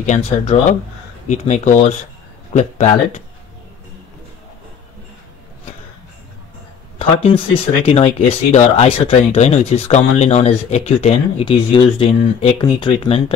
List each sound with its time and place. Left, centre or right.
0.0 s speech: left
7.0 s speech: left